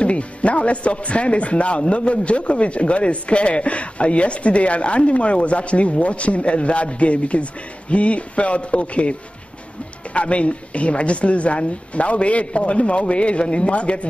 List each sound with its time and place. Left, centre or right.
0.0 s speech: left
10.1 s speech: left